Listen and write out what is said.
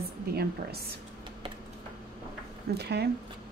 The Empress. Okay.